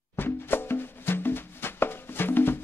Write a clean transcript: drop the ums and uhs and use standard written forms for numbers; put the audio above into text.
(no speech)